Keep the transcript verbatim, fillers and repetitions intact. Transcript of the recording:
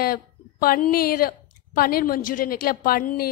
Paneer paneer Manchurian இருக்குல்ல, பன்னீர்.